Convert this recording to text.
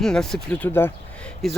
Насиплю туди.